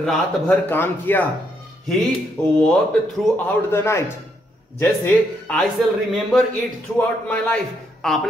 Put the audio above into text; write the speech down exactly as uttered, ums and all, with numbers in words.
रात भर काम किया। He worked throughout the night. जैसे I shall remember it throughout my life. आपने।